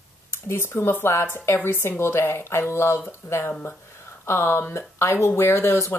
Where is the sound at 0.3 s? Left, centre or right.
Left.